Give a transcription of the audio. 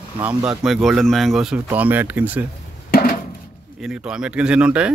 Nam Dok Mai golden mangoes, Tommy Atkins. ఈయనకి Tommy Atkins ఎన్ని ఉంటాయి?